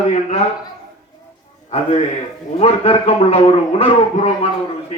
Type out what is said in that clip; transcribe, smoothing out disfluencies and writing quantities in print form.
என்றால் அது ஒவ்வொருத்தருக்கும் உள்ள ஒரு உணர்வு பூர்வமான ஒரு விஷயம்.